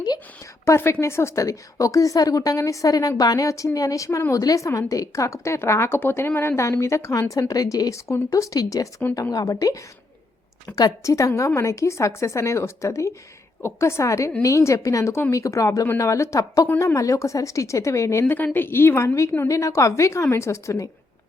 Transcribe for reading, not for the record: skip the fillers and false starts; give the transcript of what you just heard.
Perfectness వస్తుంది. ఒకేసారి కుట్టంగానే సరే నాకు బాగానే వచ్చింది అనేసి మనం వదిలేస్తాం అంతే. కాకపోతే రాకపోతేనే మనం దాని మీద కాన్సన్ట్రేట్ చేసుకుంటూ స్టిచ్ చేసుకుంటాం కాబట్టి ఖచ్చితంగా మనకి సక్సెస్ అనేది వస్తుంది. ఒక్కసారి నేను చెప్పినందుకు మీకు ప్రాబ్లం ఉన్న వాళ్ళు తప్పకుండా మళ్ళీ ఒకసారి స్టిచ్ అయితే వేయండి. ఎందుకంటే ఈ 1 వీక్ నుండి నాకు అవే కామెంట్స్ వస్తున్నాయి.